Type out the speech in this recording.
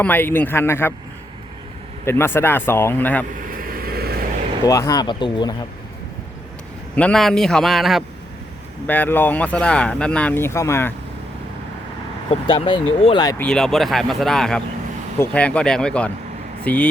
มาอีกหนึ่งคันนะครับ เป็นมาสด้า2นะครับ ตัว 5 ประตูนะครับ นานๆมีเข้ามานะครับ แบรนด์รองมาสด้านานๆมีเข้ามา ผมจำได้นี่โอ้หลายปีเราบ่ได้ขายมาสด้าครับ ถูกแพงก็แดงไว้ก่อน สี